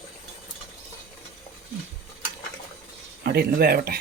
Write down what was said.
അവിടെ ഇരുന്ന് വേവട്ടെ.